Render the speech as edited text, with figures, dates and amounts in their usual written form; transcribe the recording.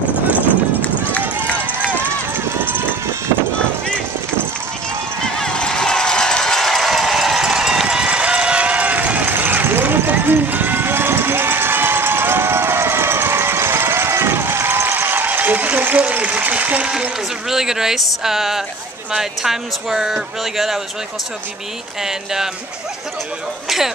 It was a really good race. My times were really good. I was really close to a PB, and